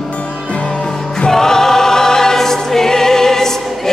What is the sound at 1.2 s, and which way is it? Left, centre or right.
Choir, centre.